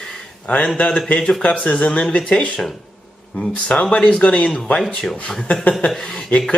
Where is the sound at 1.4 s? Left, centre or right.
Left.